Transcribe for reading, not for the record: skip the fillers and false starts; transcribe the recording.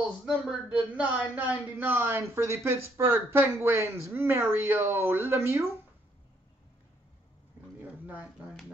Numbered to 999 for the Pittsburgh Penguins, Mario Lemieux. Lemieux 999.